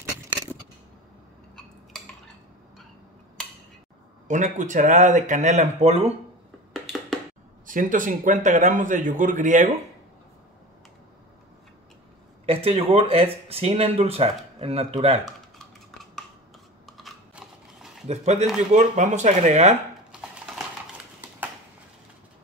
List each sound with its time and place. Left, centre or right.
4.3 s speech: right
6.7 s a sound: centre
7.6 s speech: right
12.4 s speech: right
16.8 s scissors: centre
18.0 s speech: right
20.1 s a sound: centre